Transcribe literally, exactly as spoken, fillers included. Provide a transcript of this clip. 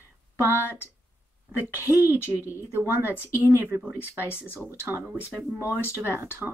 But the key duty, the one that's in everybody's faces all the time, and we spent most of our time